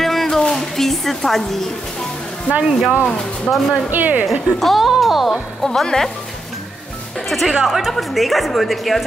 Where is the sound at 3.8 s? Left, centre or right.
Right.